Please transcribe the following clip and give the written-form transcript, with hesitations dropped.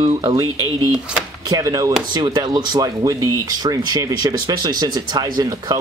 Elite 80 Kevin Owens, see what that looks like with the Extreme Championship, especially since it ties in the color.